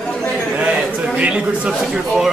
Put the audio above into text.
Yeah, it's a really good substitute for.